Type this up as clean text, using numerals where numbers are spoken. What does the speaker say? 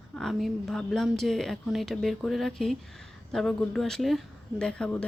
আমি ভাবলাম যে এখন এটা বের করে রাখি, তারপর গুড্ডু আসলে দেখাবো।